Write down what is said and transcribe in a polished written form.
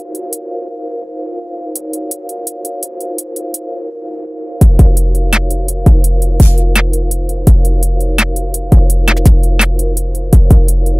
(no speech)